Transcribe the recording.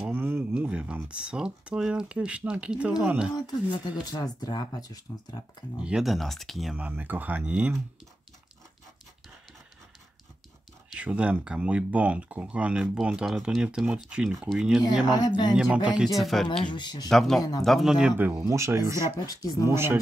Mówię wam, co to jakieś nakitowane. No to dlatego trzeba zdrapać już tą zdrapkę. No. Jedenastki nie mamy, kochani. Siódemka, mój bond, kochany bond, ale to nie w tym odcinku i nie mam takiej cyferki. Dawno nie było. Muszę już.